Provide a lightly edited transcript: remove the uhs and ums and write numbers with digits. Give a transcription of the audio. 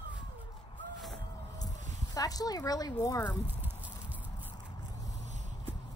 It's actually really warm.